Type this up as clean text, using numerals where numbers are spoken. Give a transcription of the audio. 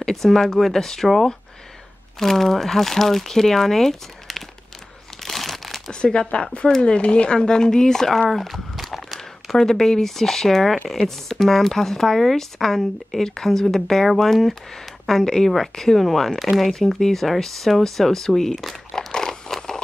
It's a mug with a straw. It has Hello Kitty on it. So I got that for Livy, and then these are for the babies to share. It's man pacifiers, and it comes with a bear one and a raccoon one, and I think these are so, so sweet.